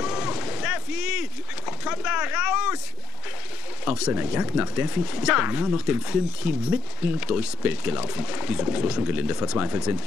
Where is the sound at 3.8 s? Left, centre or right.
Centre.